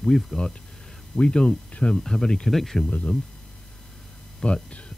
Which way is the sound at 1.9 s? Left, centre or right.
Centre.